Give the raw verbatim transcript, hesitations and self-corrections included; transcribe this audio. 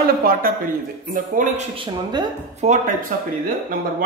நாலு பார்ட்டாக பிரியுது. இந்த கோனிக் செக்ஷன் வந்து ஃபோர் டைப்ஸாக பிரியுது. நம்பர்.